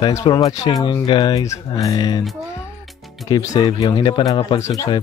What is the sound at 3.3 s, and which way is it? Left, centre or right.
Speech, centre.